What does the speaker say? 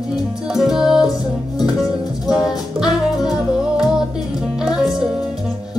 Need to know some reasons why I don't have all the answers.